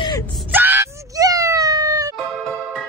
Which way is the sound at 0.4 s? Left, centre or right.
Centre.